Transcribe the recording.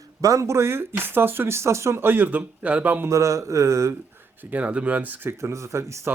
Ben burayı istasyon istasyon ayırdım. Yani ben bunlara işte genelde mühendislik sektöründe zaten istasyon